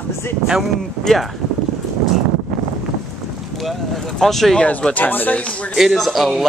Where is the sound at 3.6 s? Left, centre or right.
Centre.